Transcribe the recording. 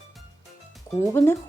Куб не.